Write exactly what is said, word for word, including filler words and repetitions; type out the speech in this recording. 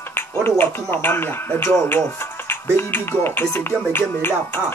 Wode wakoma ma me a, mɛdɔ rough. Baby girl, me say give me give me love ah.